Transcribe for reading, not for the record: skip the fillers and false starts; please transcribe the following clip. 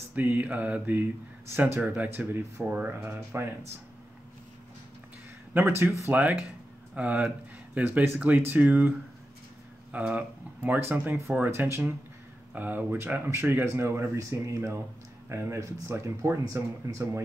The center of activity for finance. Number two, flag, is basically to mark something for attention, which I'm sure you guys know whenever you see an email, and if it's like important in some way,